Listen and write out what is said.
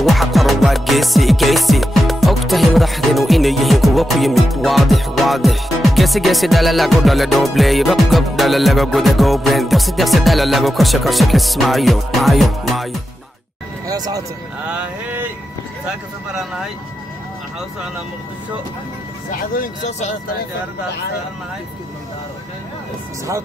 Waxa qoran waa geesi geesi. Og tahay madaxdeenu inay yihiin kuwa ku yimid waadix waadix. Geesi geesi dhala lagu dhala Dhoobley, gob gob dhala laga guda goobeen, deqsi deqsi dhala lagu korshe korshe Kismaayo maayo maayo. Ayaa socota. Ahey, saaka safaraan nahay, waxaa u soconaa Muqdisho. Saacadooyinka soo socda. Diyaaradda saaranahay. Asxaabta.